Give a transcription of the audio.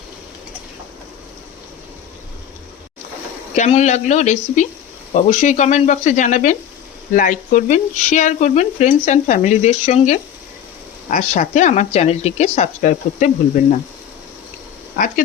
কেমন লাগলো রেসিপি অবশ্যই কমেন্ট বক্সে জানাবেন, লাইক করবেন, শেয়ার করবেন ফ্রেন্ডস অ্যান্ড ফ্যামিলিদের সঙ্গে, আর সাথে আমার চ্যানেলটিকে সাবস্ক্রাইব করতে ভুলবেন না। আজকে।